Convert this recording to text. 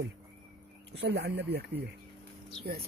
وصلي على النبي يا كبير. يا.